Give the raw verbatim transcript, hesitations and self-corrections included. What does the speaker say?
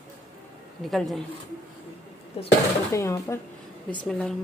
निकल जाएँ। तो इसको रख देते हैं यहाँ पर। बिस्मिल्लाह।